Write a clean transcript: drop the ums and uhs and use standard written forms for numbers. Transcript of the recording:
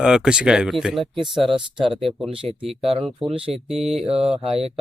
कशी काय वाटते? नक्कीच, नक्कीच सरस ठरते फुलशेती, कारण फुलशेती हा एक.